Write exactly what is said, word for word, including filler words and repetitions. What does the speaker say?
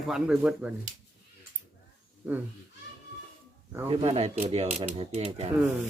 ฝันไปเบิดบัดนี้ อืม เอา คือมาได้ตัวเดียวกันแท้ที่อาจารย์ อืม